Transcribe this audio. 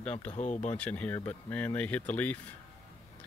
Dumped a whole bunch in here, but man, they hit the leaf.